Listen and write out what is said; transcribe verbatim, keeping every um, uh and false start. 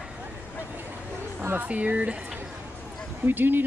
I'm afeared. We do need.